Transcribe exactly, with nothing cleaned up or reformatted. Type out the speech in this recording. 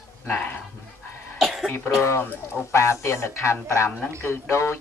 ណា ពីព្រោះឧបាទានខណ្ឌប្រាំហ្នឹងគឺដូច